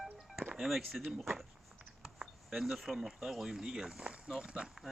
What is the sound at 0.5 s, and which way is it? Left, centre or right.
Speech, centre.